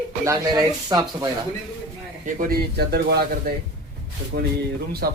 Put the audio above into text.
लागलेलं आहे साफसफाईला. हे कोणी चादर गोळा करत आहे तर कोणी रूम साफ.